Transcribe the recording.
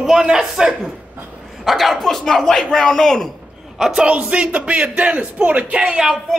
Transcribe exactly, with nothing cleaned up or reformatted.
One that's sicker. I gotta push my weight round on him. I told Zeke to be a dentist, pull the K out for